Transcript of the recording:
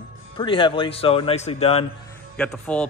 pretty heavily, so nicely done. You got the full